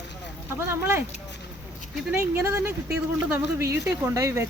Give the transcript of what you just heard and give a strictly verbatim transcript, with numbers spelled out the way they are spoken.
അപ്പോൾ നമ്മളെ ഇതിനെ ഇങ്ങനെ തന്നെ കിട്ടിയത് കൊണ്ട് നമുക്ക് വീട്ടിൽ കൊണ്ടുപോയി.